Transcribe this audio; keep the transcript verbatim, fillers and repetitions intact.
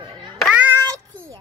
Right here.